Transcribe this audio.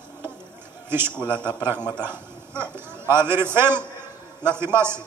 Δύσκολα τα πράγματα. Αδερφέ μ', να θυμάσαι.